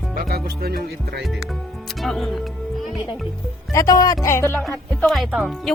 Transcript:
Baka gusto niyong i-try din. Oo nga. Hindi lang dito. Ito at eh. Ito lang, at ito nga ito. Yung